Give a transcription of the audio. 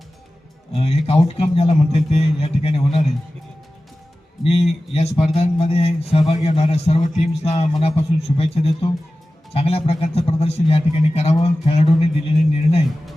एक आउटकम ज्याला म्हणता येईल ते या ठिकाणी होणार आहे. मी या स्पर्धांमध्ये सहभागी होणाऱ्या सर्व टीम्सला मनापासून शुभेच्छा देतो. चांगल्या प्रकारचं प्रदर्शन या ठिकाणी करावं. खेळाडूंनी दिलेले निर्णय.